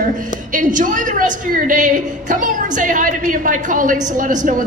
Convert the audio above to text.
Enjoy the rest of your day. Come over and say hi to me and my colleagues to let us know what's